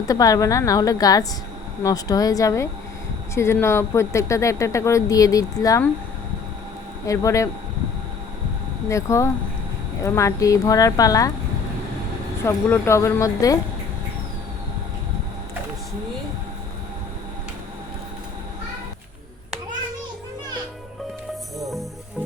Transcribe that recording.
পারবে না, না হলে গাছ নষ্ট হয়ে যাবে। সেজন্য প্রত্যেকটাতে একটা একটা করে দিয়ে দিলাম। এরপরে দেখো এবার মাটি ভরার পালা সবগুলো টবের মধ্যে।